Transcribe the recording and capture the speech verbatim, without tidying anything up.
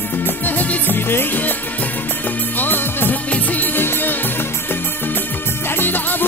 ما هديتيني آه ما هنيتيني يعني لعبوا.